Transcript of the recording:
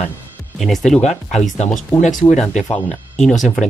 En este lugar avistamos una exuberante fauna y nos enfrentamos.